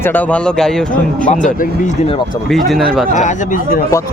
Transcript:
বাচ্চাটাও ভালো, গাইও সুন্দর। 20 দিনের বাচ্চা। 20 দিনের বাচ্চা। কত?